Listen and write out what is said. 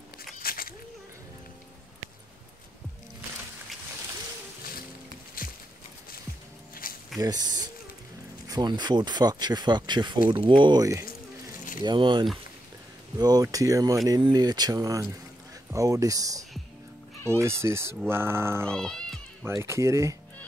Yes. Fun Food Factory, factory food, boy. Yeah, man. We out here, man, in nature, man. How this? How is this? Wow. My kitty.